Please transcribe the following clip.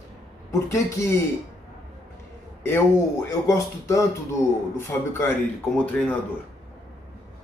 Por que que eu gosto tanto do Fábio Carille como treinador?